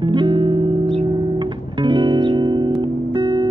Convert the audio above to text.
(no speech)